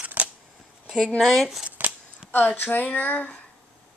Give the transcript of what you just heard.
Pignite. A trainer.